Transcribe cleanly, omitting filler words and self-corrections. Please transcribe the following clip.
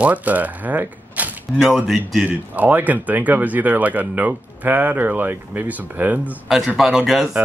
What the heck? No, they didn't. All I can think of is either a notepad or maybe some pens. That's your final guess?